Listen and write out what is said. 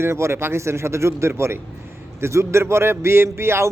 পরে, পাকিস্তানের সাথে যুদ্ধের পরে। তো যুদ্ধের পরে বিএনপি আওয়ামী।